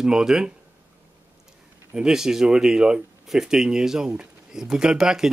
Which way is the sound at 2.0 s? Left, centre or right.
Centre.